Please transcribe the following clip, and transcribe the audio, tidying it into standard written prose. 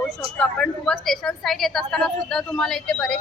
शकतो आपण किंवा स्टेशन साईड येत असताना सुद्धा तुम्हाला इथे बरेच.